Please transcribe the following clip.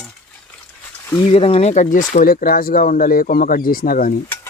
ఈ విధంగానే కట్ చేసుకోవాలి, క్రాస్గా ఉండాలి ఏ కొమ్మ కట్ చేసినా కానీ.